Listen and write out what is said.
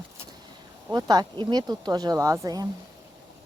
Отак, і ми тут теж лазаємо.